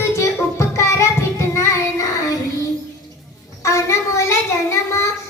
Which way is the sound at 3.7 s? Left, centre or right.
Left.